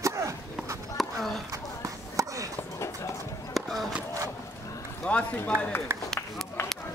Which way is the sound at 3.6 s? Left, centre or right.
Centre.